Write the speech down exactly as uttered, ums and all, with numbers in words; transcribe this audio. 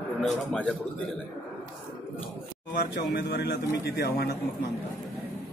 पूर्णविराम माझ्याकडून दिलेला आहे. पवारच्या उमेदवारीला तुम्ही किती आव्हानात्मक मानता?